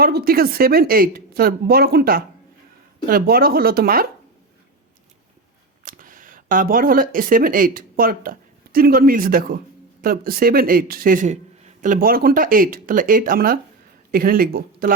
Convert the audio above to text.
পরবর্তী 7 8, তাহলে বড় কোনটা? তাহলে বড় হলো তোমার, বড় হলো 7 8, পরেরটা তিন ঘর মিলছে দেখো, তাহলে 7 8 শেষে, তাহলে বড় কোনটা? 8, তাহলে 8 আমরা এখানে লিখবো। তাহলে।